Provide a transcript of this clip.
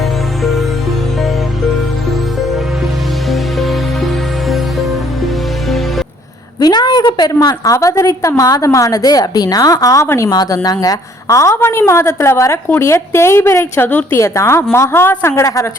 விநாயக பெருமான் அவதரித்த மாதமானது அப்படின்னா ஆவணி மாதம் தாங்க. ஆவணி மாதத்துல வரக்கூடிய தேய்பிறை சதுர்த்தியை தான் மகா சங்கடஹர.